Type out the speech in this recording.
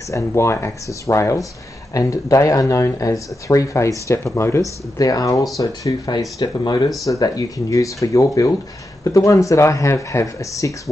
And Y-axis rails, and they are known as three-phase stepper motors. There are also two-phase stepper motors so that you can use for your build, but the ones that I have have a 6